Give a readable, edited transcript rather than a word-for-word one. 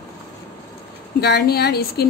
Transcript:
Garnier skin.